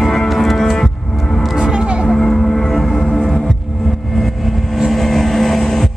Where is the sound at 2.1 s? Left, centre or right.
Centre.